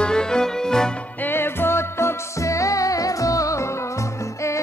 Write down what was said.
Εγώ το ξέρω.